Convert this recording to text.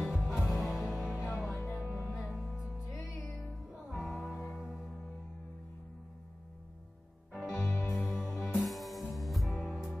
Oh no, I never meant to do you harm.